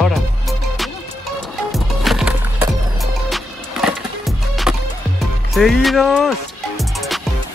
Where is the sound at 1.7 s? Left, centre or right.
Centre.